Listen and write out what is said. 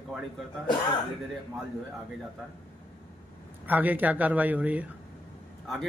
कबाड़ी करता है, फिर धीरे धीरे माल जो है आगे जाता है। आगे क्या कार्रवाई हो रही है? आगे।